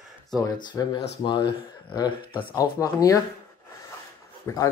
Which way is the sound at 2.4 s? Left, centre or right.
Centre.